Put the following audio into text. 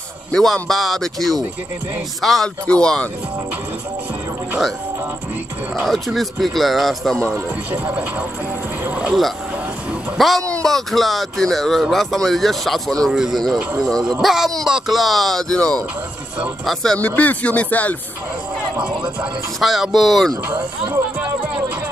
Me want barbecue. Salty one. Hey, I actually speak like Rasta man. Allah. Bumboclaat, you know. Rasta man, they just shout for no reason, you know. Bumboclaat, you know. I said, me beef you myself. Firebone.